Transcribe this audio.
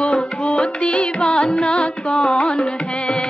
वो दीवाना कौन है।